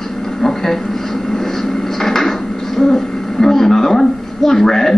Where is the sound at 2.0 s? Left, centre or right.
Centre.